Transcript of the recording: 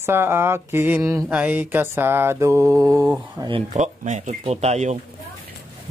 Sa akin ay kasado. Ayun po, mayroon po tayong